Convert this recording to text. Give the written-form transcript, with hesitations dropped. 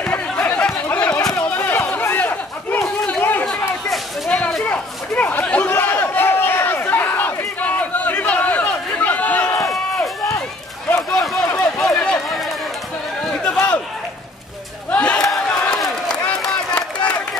Go, go, go, go, go, go! Get the ball!